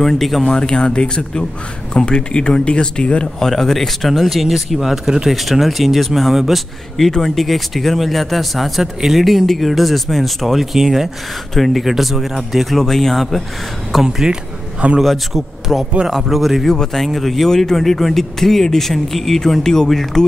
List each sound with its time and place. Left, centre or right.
0.0 s speech: centre
0.6 s speech: left
3.3 s speech: centre
5.3 s speech: centre
16.6 s speech: centre